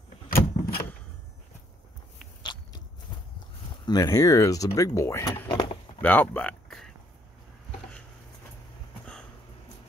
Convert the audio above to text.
And then here is the big boy, the Outback.